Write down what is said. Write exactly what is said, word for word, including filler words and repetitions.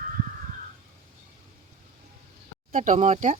അടുത്ത ടൊമാറ്റോ.